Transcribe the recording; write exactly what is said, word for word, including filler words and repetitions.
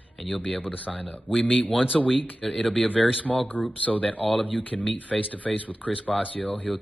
And you'll be able to sign up. We meet once a week. It'll be a very small group so that all of you can meet face-to-face with Chris Bossio. He'll